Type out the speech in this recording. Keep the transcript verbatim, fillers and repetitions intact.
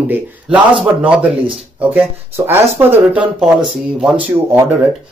Day. Last but not the least, okay, so as per the return policy, once you order it,